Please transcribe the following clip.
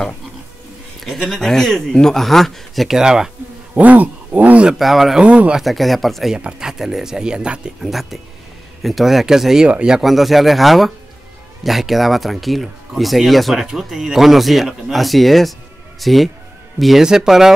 Este no es de aquí, decía. No, ajá, se quedaba. Me pegaba, hasta que se apartaba. Ey, apartate, le decía, ahí, andate, andate. Entonces aquel se iba, ya cuando se alejaba, ya se quedaba tranquilo. Y seguía su... Conocía, así es, sí, bien separado.